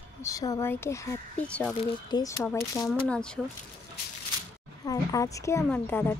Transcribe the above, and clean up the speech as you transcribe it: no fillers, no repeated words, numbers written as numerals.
সবাইকে happy chocolate day. সবাই কেমন আছো? আর আজকে আমার দাদার